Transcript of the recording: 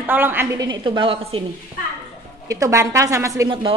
Tolong ambilin itu bawa ke sini. Itu bantal sama selimut bawa.